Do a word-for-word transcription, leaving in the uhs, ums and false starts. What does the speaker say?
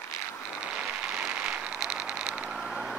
(no speech)